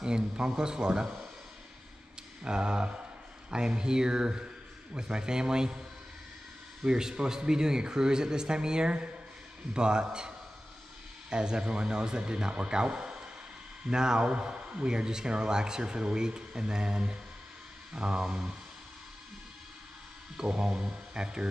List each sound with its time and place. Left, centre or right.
0.0 s speech: centre
2.4 s speech: right
6.8 s speech: centre
20.3 s speech: centre